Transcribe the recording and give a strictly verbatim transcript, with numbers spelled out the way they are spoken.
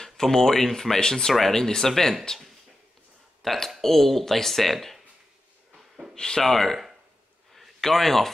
for more information surrounding this event. That's all they said. So, going off